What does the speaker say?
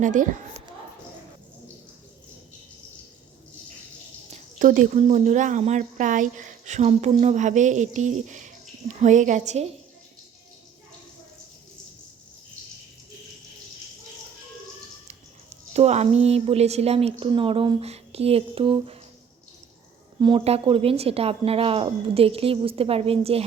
আপনাদের। তো দেখুন বন্ধুরা, আমার প্রায় সম্পূর্ণভাবে এটি হয়ে গেছে। তো আমি বলেছিলাম একটু নরম কি একটু মোটা করবেন, সেটা আপনারা দেখলেই বুঝতে পারবেন যে।